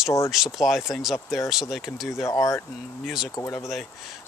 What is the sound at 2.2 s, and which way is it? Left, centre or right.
Speech, left.